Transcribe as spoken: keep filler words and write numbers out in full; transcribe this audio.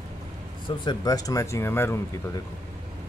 सबसे best matching है maroon की। तो देखो।